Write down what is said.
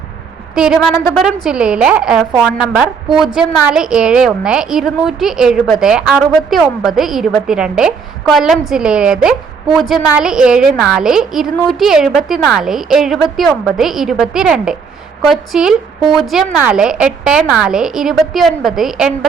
തിരുവനന്തപുരം ജില്ലയിലെ phone number 0471 270 69 22. കൊല്ലം ജില്ലയിലേത് 0474 274 79 22. കൊച്ചിയിൽ 0484 29.